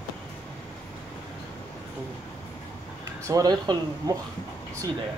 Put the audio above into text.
بس هو لا يدخل مخ سيده يعني.